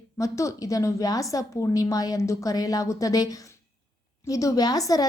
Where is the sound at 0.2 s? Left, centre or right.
Left.